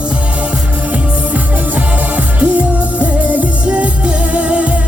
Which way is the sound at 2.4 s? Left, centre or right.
Right.